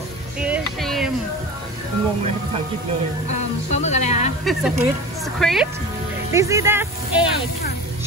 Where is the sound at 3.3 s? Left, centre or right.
Centre.